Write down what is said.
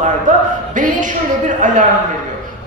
Beyin şöyle bir alarm veriyor.